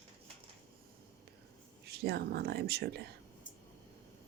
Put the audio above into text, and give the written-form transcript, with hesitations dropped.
Şu yağımı alayım şöyle.